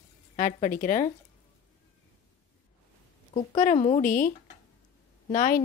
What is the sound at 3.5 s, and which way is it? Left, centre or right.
Speech, left.